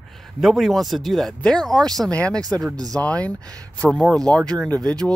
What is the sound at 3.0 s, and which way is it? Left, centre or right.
Speech, centre.